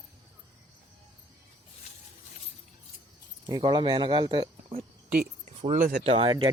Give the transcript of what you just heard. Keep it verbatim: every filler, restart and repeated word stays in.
ഈ കുളം വേനൽക്കാലത്ത് വറ്റി ഫുള്ള് സെറ്റ് അടി.